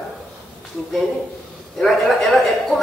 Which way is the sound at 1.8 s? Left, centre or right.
Centre.